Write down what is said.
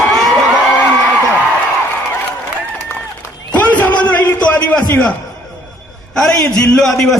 कोण समज राहिली तो आदिवासी का? अरे, ये जिल्हो आदिवासी.